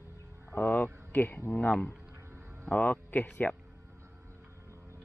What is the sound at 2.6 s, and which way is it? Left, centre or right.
Speech, left.